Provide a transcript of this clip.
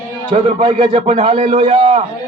చేతులు పైగా చెప్పండి హల్లెలూయా.